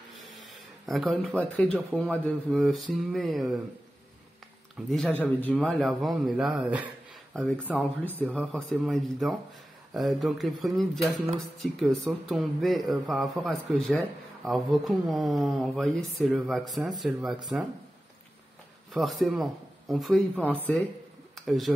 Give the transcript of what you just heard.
Encore une fois, très dur pour moi de me filmer. Déjà, j'avais du mal avant, mais là, avec ça en plus, c'est pas forcément évident. Donc, les premiers diagnostics sont tombés par rapport à ce que j'ai. Alors, beaucoup m'ont envoyé, c'est le vaccin, c'est le vaccin. Forcément, on peut y penser. Je